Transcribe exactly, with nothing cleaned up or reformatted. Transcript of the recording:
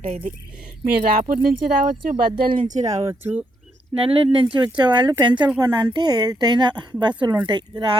ఇది మీరు రాపూర్ నుంచి రావచ్చు, బద్దెల నుంచి రావచ్చు. నెల్లూరు నుంచి వచ్చేవాళ్ళు పెంచలకోన అంటే ఎటైనా బస్సులు ఉంటాయి. రా.